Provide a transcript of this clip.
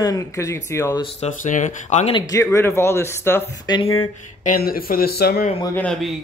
Because you can see all this stuff's in here. I'm gonna get rid of all this stuff in here, and for the summer, and we're gonna be